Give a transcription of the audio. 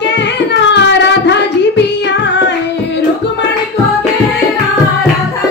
कहना राधा जी भी आए, रुक्मण को कहना राधा।